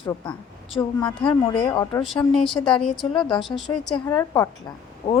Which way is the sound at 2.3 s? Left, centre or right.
Centre.